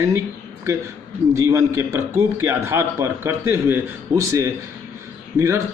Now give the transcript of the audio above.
दैनिक जीवन के प्रकोप के आधार पर करते हुए उसे निरर्थक।